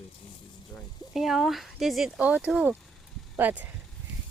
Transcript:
I think it's dry. Yeah, this is old too, but.